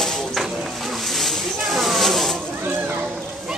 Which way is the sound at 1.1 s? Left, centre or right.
Centre.